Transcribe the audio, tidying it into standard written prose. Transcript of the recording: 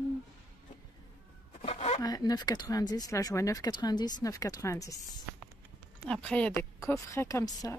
Ouais, 9,90. Là, je vois 9,90, 9,90. Après, il y a des coffrets comme ça.